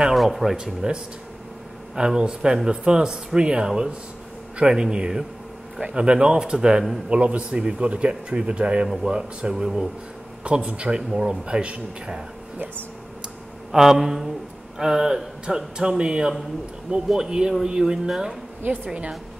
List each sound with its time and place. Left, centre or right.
0.0 s speech: centre
2.0 s speech: centre
7.1 s speech: right
8.8 s speech: centre
9.1 s speech: centre
10.4 s speech: right
11.0 s speech: centre
13.7 s speech: centre
18.6 s a woman's voice: right